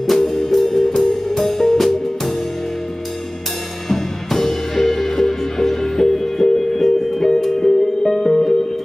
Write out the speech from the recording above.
(no speech)